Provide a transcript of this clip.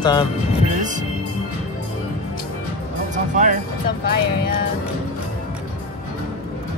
Time. There it is. Oh, it's on fire. It's on fire, yeah.